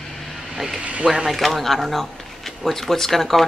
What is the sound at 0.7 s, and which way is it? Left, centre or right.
Speech, right.